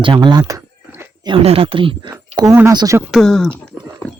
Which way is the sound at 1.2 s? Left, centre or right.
Right.